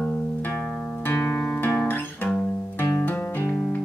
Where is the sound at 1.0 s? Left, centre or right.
Left.